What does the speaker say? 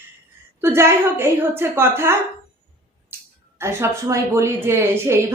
তো যাই হোক, এই হচ্ছে কথা। সবসময় বলি যে সেই।